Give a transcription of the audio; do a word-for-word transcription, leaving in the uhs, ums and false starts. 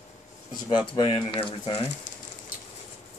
It's about the band and everything.